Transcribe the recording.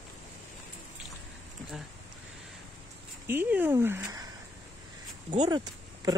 Да. И город.